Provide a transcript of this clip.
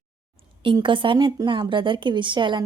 ఇంకోసారి నేను నా బ్రదర్కి విష్ చేయాలని.